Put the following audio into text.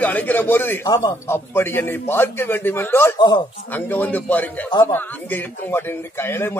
அழைக்கிற பொழுது அப்படி என்னை பார்க்க வேண்டும் என்றால் அங்க வந்து பாருங்க, இங்க இருக்க மாட்டேன் என்று கையில.